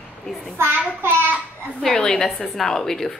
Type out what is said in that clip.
These things. 5 o'clock. Clearly this is not what we do for